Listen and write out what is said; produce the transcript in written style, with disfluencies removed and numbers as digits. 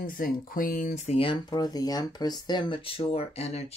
And queens, the emperor, the empress, they're mature energy.